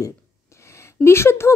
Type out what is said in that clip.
বিশুদ্ধ।